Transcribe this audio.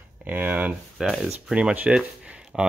And that is pretty much it.